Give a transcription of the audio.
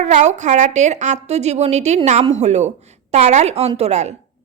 রাও খারাটের আত্মজীবনীটির নাম হল তারাল অন্তরাল।